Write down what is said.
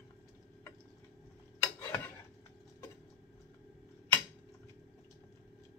(no speech)